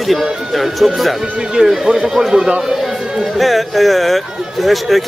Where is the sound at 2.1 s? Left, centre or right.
Centre.